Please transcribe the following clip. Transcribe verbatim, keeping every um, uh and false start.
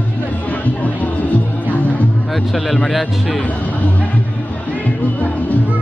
Échale el mariachi.